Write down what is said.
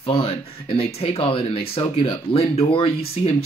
fun. And they take all that and they soak it up. Lindor, you see him